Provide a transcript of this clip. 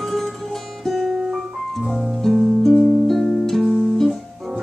(no speech)